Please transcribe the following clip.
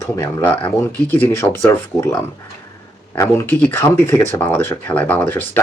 আমরা এমন কি কি জিনিস অবজার্ভ করলাম, এমন কি কি খামতি থেকেছে বাংলাদেশের খেলায়, বাংলাদেশের।